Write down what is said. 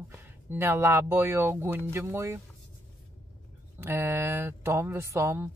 nelabojo gundymui, tom visom.